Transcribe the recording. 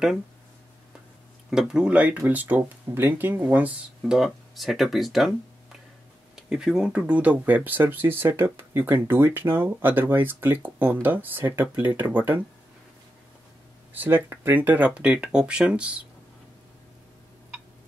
The blue light will stop blinking once the setup is done. If you want to do the web services setup, you can do it now. Otherwise, click on the Setup Later button. Select Printer Update Options.